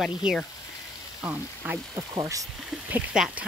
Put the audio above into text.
Here. I, of course, picked that time.